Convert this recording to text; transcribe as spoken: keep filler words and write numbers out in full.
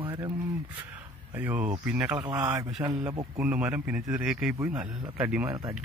മരം. അയ്യോ, പിന്നെ കളകളായി. പക്ഷെ നല്ല പൊക്കുണ്ട് മരം. പിന്നെ ചെറിയ പോയി നല്ല തടി മരം, തടി.